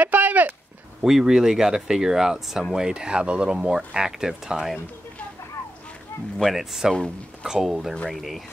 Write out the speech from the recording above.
High five it! We really got to figure out some way to have a little more active time when it's so cold and rainy.